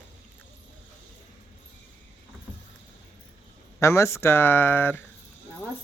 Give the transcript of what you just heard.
नमस्कार. नमस्कार.